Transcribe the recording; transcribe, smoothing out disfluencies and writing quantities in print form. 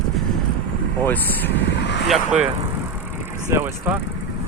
Ось, якби все ось так.